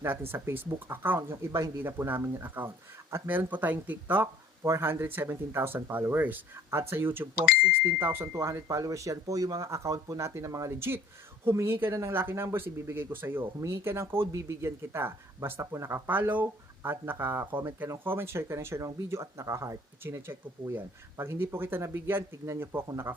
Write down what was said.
Natin sa Facebook account. Yung iba, hindi na po namin yung account. At meron po tayong TikTok, 417,000 followers. At sa YouTube po, 16,200 followers. Yan po yung mga account po natin ng mga legit. Humingi ka na ng lucky numbers, ibibigay ko sa iyo. Humingi ka ng code, bibigyan kita. Basta po naka-follow at naka-comment ka ng comment, share ka ng share ng video at naka-heart. I-check ko po yan. Pag hindi po kita nabigyan, tignan niyo po kung naka